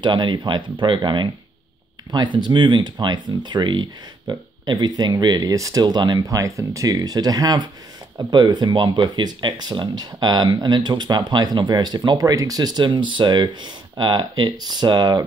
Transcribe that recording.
Done any Python programming. Python's moving to Python 3, but everything really is still done in Python 2. So to have both in one book is excellent. And then it talks about Python on various different operating systems. So it's